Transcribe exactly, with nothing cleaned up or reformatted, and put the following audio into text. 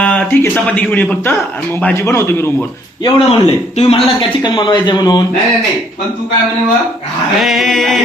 ठीक आहे, चपाती घेऊन ये फक्त आणि मग भाजी बनवतो मी रूमवर, एवढं म्हणलंय. तुम्ही म्हणलात का चिकन बनवायचं म्हणून? नाही नाही नाही पण तू काय म्हणे मग? ए,